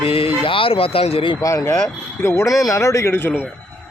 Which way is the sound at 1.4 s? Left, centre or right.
Left.